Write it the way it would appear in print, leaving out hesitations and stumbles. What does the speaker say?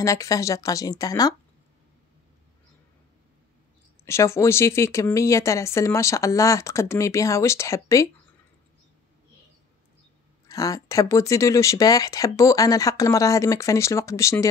هنا كيفاه جا الطاجين تاعنا، شوفوا يجي فيه كمية تاع العسل ما شاء الله، تقدمي بها واش تحبي. ها تحبوا تزيدوا له شباح تحبوا، أنا الحق المرة هذه ما كفانيش الوقت باش ندير.